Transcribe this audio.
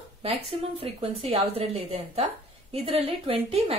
Maximum frequency ಯಾವ್ದ್ರಲ್ಲಿ ಇದೆ ಅಂತ. ಇದರಲ್ಲಿ 20.